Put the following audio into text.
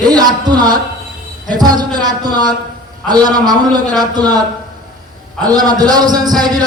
এই আর্তনাদ, হেফাজতের আর্তনাদ, আল্লামা মামুনুল হকের আর্তনাদ, আল্লামা দেলাওয়ার হোসেন সাঈদীর।